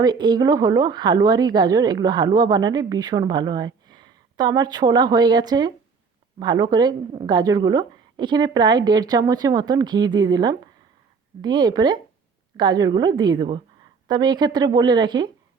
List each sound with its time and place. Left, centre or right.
0.0 s speech: centre